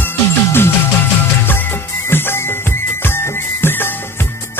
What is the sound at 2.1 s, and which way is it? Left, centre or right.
Music, left.